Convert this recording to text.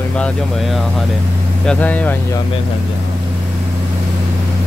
08 9本花莲，1318 1变成这样。